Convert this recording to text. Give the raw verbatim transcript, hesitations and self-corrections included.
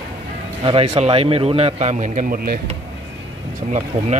อะไรสไลด์ไม่รู้หน้าตาเหมือนกันหมดเลย สำหรับผมนะ